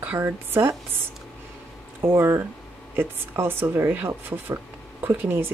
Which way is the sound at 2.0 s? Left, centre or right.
Right.